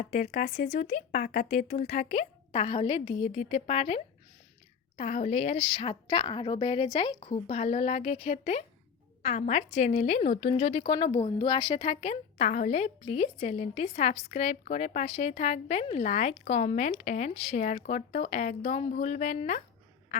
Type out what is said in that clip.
হাতের কাছে যদি পাকা তেঁতুল থাকে তাহলে দিয়ে দিতে পারেন, তাহলে এর স্বাদটা আরও বেড়ে যায়, খুব ভালো লাগে খেতে। আমার চ্যানেলে নতুন যদি কোনো বন্ধু আসে থাকেন তাহলে প্লিজ চ্যানেলটি সাবস্ক্রাইব করে পাশেই থাকবেন। Like, comment and share করতেও একদম ভুলবেন না।